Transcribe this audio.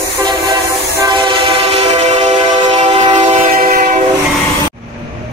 (no speech)